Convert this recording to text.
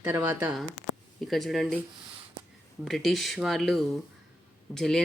తర్వాత ఇక్కడ చూడండి, బ్రిటిష్ వాళ్ళు జలియన్.